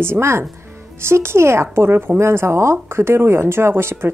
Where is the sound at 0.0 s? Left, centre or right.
Right.